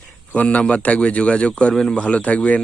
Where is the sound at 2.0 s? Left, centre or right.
Left.